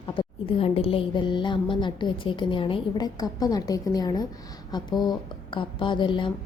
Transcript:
അപ്പം ഇത് കണ്ടില്ലേ, ഇതെല്ലാം അമ്മ നട്ടു വെച്ചേക്കുന്നതാണ്. ഇവിടെ കപ്പ നട്ടേക്കുന്നതാണ്. അപ്പോൾ കപ്പ അതെല്ലാം.